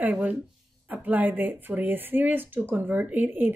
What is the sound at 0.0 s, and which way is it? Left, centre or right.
Speech, centre.